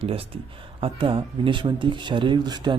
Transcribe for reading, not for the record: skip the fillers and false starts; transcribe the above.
असती. आता विनेश म्हणते की शारीरिकदृष्ट्या.